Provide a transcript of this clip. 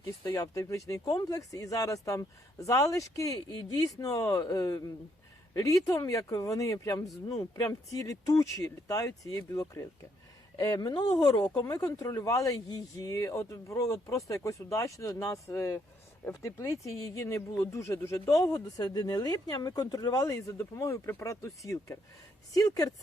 Який стояв тепличний комплекс, і зараз там залишки, і дійсно літом, як вони прям, ну, прям цілі тучі літають цієї білокрилки. Минулого року ми контролювали її, от просто якось удачно нас в теплиці її не було дуже-дуже довго, до середини липня. Ми контролювали її за допомогою препарату Сілкер. Сілкер.